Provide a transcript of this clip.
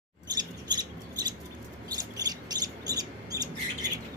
(no speech)